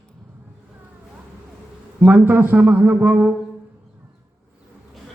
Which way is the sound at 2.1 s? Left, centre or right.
Right.